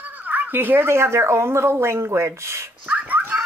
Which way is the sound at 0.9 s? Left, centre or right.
Right.